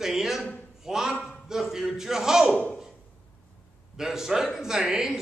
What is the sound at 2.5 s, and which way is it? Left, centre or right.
Speech, left.